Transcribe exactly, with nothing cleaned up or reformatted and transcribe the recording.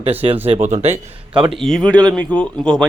Sales అయిపోతుంటాయి. కాబట్టి ఈ వీడియోలో మీకు ఇంకొక.